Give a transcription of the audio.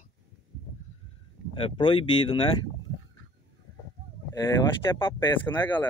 É proibido, né? É, eu acho que é pra pesca, né, galera?